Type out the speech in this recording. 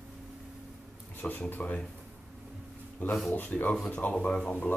Dus dat zijn twee levels die overigens allebei van belang.